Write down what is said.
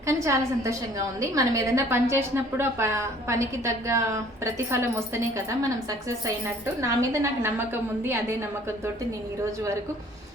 కానీ చాలా సంతోషంగా ఉంది. మనం ఏదైనా పని చేసినప్పుడు ఆ పనికి తగ్గ ప్రతిఫలం వస్తేనే కదా మనం సక్సెస్ అయినట్టు. నా మీద నాకు నమ్మకం ఉంది. అదే నమ్మకంతో నేను ఈ రోజు వరకు.